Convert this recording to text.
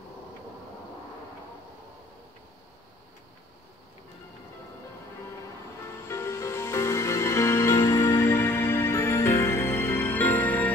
(no speech)